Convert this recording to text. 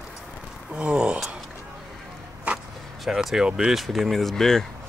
Oh. Shout out to y'all bitch for giving me this beer.